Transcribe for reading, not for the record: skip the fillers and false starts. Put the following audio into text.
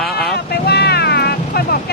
เอา ไปว่าค่อยบอก